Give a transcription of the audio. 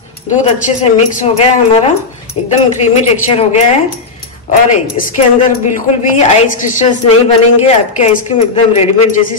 दूध अच्छे से मिक्स हो गया हमारा, एकदम क्रीमी टेक्सचर हो गया है और इसके अंदर बिल्कुल भी आइस क्रिस्टल्स नहीं बनेंगे। आपकी आइसक्रीम एकदम रेडीमेड जैसी।